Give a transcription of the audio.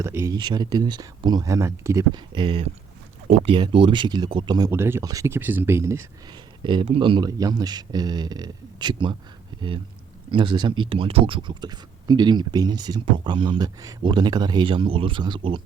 Da E'yi işaretlediniz. Bunu hemen gidip optiğe doğru bir şekilde kodlamaya o derece alıştı ki sizin beyniniz. Bundan dolayı yanlış çıkma nasıl desem ihtimali çok çok çok zayıf. Çünkü dediğim gibi beyniniz sizin programlandı. Orada ne kadar heyecanlı olursanız olun.